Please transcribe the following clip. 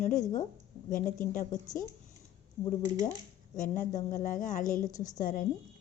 ఇదిగో వెన్న తింటాకొచ్చి బుడిబుడిగా వెన్న దొంగలాగా వాళ్ళు చూస్తారని.